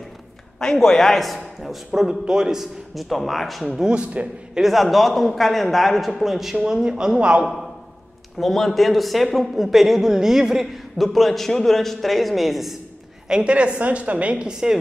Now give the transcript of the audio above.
Lá em Goiás, né, os produtores de tomate, indústria, eles adotam um calendário de plantio anual, vão mantendo sempre um período livre do plantio durante 3 meses. É interessante também que se